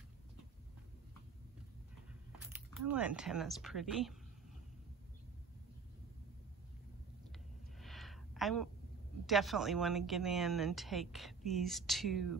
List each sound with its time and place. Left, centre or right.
2.4 s speech: centre
7.8 s a sound: centre
9.2 s a woman's voice: centre